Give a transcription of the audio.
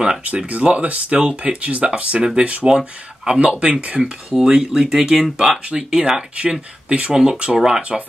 Actually, because a lot of the still pictures that I've seen of this one, I've not been completely digging, but actually in action, this one looks alright. So I